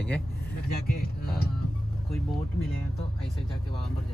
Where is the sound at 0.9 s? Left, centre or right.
Left.